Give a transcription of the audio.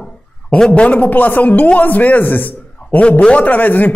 Roubando a população duas vezes. Roubou através dos impostos.